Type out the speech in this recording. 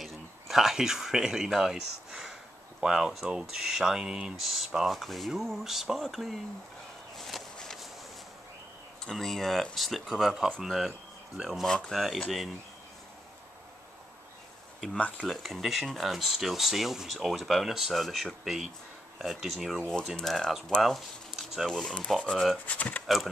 That is really nice. Wow, it's all shiny and sparkly. Ooh, sparkly! And the slipcover, apart from the little mark there, is in immaculate condition and still sealed, which is always a bonus, so there should be Disney rewards in there as well. So we'll open